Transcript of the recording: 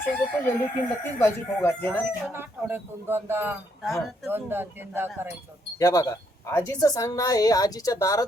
तुझ्या लेकींना तीच भाजी खाऊ घातली ना? पण आठवड्यातून दोनदा दोनदा तीनदा करायचो. या बघा, आजीचं सांगणं आहे, आजीच्या दारात.